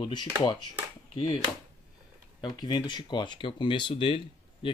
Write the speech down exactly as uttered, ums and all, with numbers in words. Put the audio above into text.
Do chicote. Aqui é o que vem do chicote, que é o começo dele. E